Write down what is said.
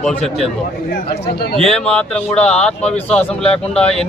భవిష్యత్తు ఏందో ఏ మాత్రం కూడా ఆత్మవిశ్వాసం లేకుండా.